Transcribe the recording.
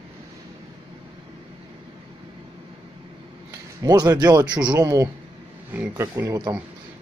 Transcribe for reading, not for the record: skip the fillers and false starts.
Можно делать чужому, как у него там.